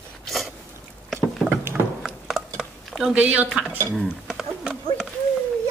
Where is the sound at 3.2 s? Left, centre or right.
Centre.